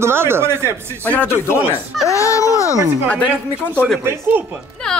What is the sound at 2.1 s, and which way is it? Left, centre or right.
Speech, left.